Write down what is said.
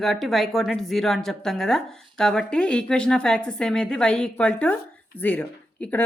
కాబట్టి why coordinate 0 అని చెప్తాం కదా. కాబట్టి equation of axis ఏమైంది? Y equal to 0. ఇక్కడ.